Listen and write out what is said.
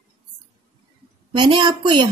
मैंने आपको यहाँ।